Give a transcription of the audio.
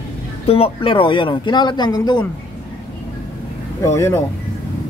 Tumapler, oh, yan oh. Kinalat niya hanggang doon. Oh, yan oh.